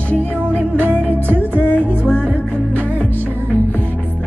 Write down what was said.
She only made it 2 days, what a connection.